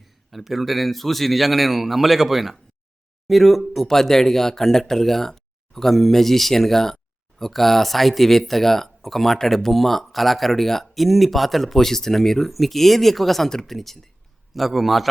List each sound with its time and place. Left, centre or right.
0.0 s speech: centre